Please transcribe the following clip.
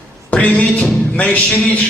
Прийміть найщиріші.